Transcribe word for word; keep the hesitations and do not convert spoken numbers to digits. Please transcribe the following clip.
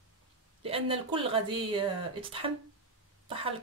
لأن الكل غادي يتطحن طحن.